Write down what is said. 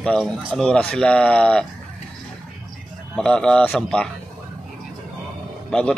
Ano oras sila makakasampa. Bago.